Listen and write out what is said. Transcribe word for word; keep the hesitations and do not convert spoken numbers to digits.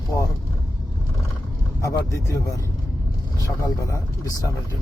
পর আবার দ্বিতীয়বার সকালবেলা বিশ্রামের জন্য।